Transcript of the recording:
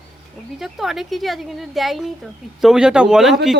অভিযোগ তো অনেক কিছু আছে, কিন্তু দেয়নি তো কিছু। তো অভিযোগটা বলেন কি।